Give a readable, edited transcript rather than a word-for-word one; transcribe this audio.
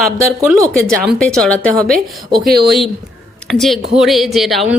আবদার করলো ওকে জাম্পে চড়াতে হবে, ওকে ওই যে ঘোরে যে রাউন্ড।